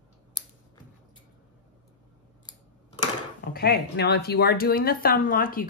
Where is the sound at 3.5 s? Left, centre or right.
Left.